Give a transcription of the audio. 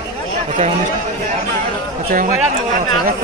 Kacheng ni, kacheng ni.